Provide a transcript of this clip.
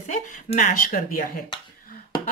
से मैश कर दिया है।